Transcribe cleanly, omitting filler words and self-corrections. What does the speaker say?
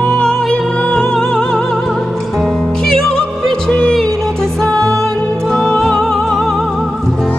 Cchiù vicino te sento.